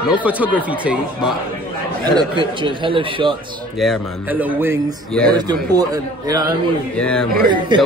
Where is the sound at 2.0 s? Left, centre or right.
Centre.